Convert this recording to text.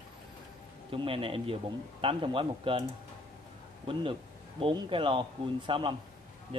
Chúng men này em vừa bụng 800W một kênh, quýnh được 4 cái lo Cool 65.